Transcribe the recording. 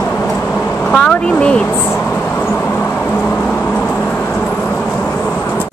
Quality Meats.